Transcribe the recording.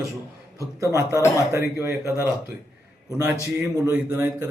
असो, फक्त म्हातारा म्हातारी किंवा एखादा राहतोय, कुणाचीही मुलं इथं नाहीत. कारण.